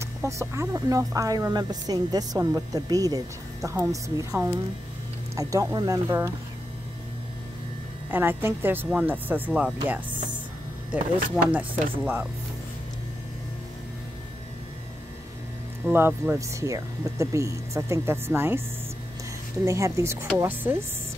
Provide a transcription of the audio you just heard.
Also, I don't know if I remember seeing this one with the beaded, the Home Sweet Home. I don't remember. And I think there's one that says love. Yes, there is one that says love. Love lives here with the beads. I think that's nice. Then they have these crosses.